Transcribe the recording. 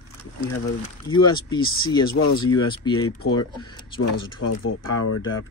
We have a USB-C as well as a USB-A port, as well as a 12-volt power adapter.